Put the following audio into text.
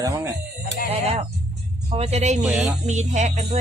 แล้วมั้งเนี่ย ได้แล้ว เพราะว่าจะได้มีแทะกันด้วย